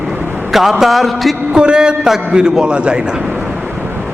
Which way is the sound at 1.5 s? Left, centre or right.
Centre.